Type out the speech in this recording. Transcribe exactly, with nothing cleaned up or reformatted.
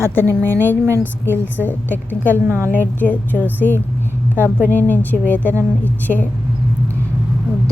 అతని management skills, technical knowledge చూసి company నుంచి వేతనం ఇచ్చే.